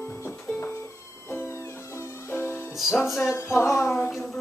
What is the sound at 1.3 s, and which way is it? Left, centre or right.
Music, left.